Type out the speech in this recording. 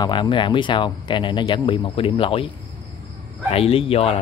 Mấy bạn biết sao không? Cây này nó vẫn bị một cái điểm lỗi. Tại vì lý do là.